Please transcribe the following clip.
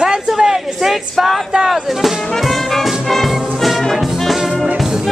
Pennsylvania 6 5,000.